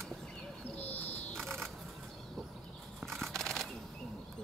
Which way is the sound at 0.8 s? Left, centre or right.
Left.